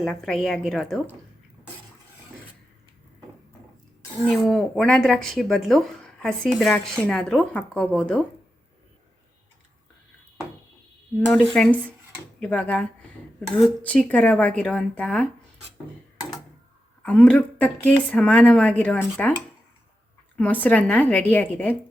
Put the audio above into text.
ಎಲ್ಲ ಫ್ರೈ ಆಗಿರೋದು. ನೀವು ಒಣ ದ್ರಾಕ್ಷಿ ಬದಲು ಹಸಿ ದ್ರಾಕ್ಷಿನಾದರೂ ಹಾಕ್ಕೋಬೋದು. ನೋಡಿ ಫ್ರೆಂಡ್ಸ್, ಇವಾಗ ರುಚಿಕರವಾಗಿರುವಂತಹ, ಅಮೃತಕ್ಕೆ ಸಮಾನವಾಗಿರುವಂಥ ಮೊಸರನ್ನ ರೆಡಿಯಾಗಿದೆ.